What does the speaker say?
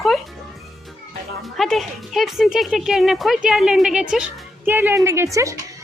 Koy. Hadi hepsini tek tek yerine koy. Diğerlerini de getir. Diğerlerini de getir.